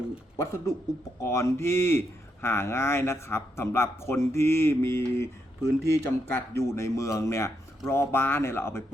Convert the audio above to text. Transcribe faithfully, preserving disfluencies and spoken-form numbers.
วัสดุอุปกรณ์ที่หาง่ายนะครับสำหรับคนที่มีพื้นที่จำกัดอยู่ในเมืองเนี่ยรอบบ้านเนี่ยเราเอาไป